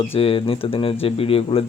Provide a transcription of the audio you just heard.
যে নিত্যদিনের যে ভিডিওগুলো।